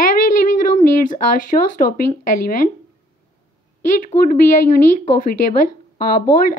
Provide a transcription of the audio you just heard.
Every living room needs a show-stopping element. It could be a unique coffee table, a bold